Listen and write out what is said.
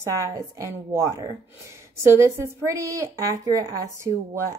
Size, and water. So this is pretty accurate as to what